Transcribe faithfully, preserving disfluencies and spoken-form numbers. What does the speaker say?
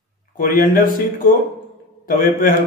Coriander seed को तवे पे हल्का।